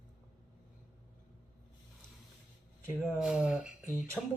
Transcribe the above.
제가 이 첨부.